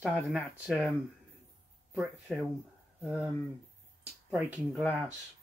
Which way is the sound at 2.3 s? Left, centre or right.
Centre.